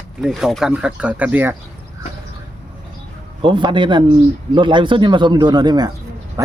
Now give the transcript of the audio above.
เลขเข้ากันคักเข้ากันเดีย ผมฝันเห็นอันรถไหลส้นนี่มาสมโดนหน่อยได้ไหม